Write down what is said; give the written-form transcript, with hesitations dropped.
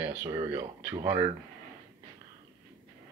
Yeah, so here we go. 200.